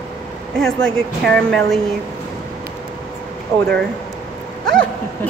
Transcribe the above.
It has like a caramelly odor.